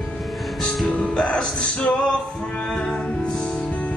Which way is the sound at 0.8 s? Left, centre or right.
Left.